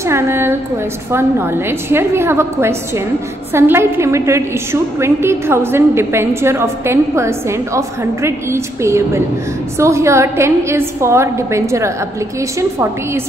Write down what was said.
Channel Quest for Knowledge. Here we have a question. Sunlight Limited issued 20,000 debenture of 10% of 100 each payable. So here 10 is for debenture application, 40 is